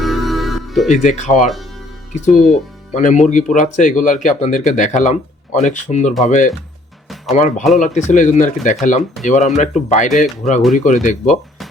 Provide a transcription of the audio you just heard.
তো এই যে খাওয়ার কিছু মানে মুরগি পোড়াচ্ছে, এগুলো আর কি আপনাদেরকে দেখালাম। অনেক সুন্দরভাবে আমার ভালো লাগতেছিল, এই জন্য আর কি দেখালাম। এবার আমরা একটু বাইরে ঘোরাঘুরি করে দেখব।